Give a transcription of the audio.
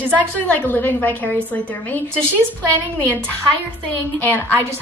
She's actually like living vicariously through me. So she's planning the entire thing and I just